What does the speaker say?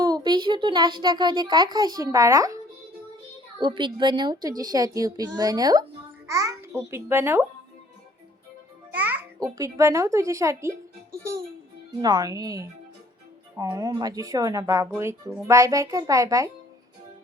पिशू, तू नाश्ता करते, काय खाशील बाळा? उपीट बनवू तुझ्यासाठी? उपीट बनवू? उपीट बनवू? उपीट बनवू तुझ्यासाठी? नाही. हो, माझी सोना बाबू आहे तू. बाय बाय कर, बाय बाय.